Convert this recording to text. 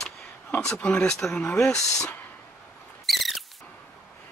Vamos a poner esta de una vez.